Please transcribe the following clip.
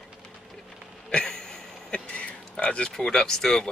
I just pulled up still, but.